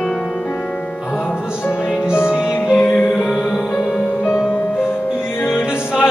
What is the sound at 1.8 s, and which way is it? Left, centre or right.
Music, centre.